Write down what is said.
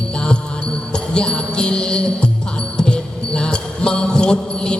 การอยากกินผัดเผ็ดนะมังคุดลิ้น